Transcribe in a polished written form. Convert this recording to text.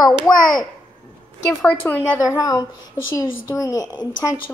Away. Give her to another home if she was doing it intentionally.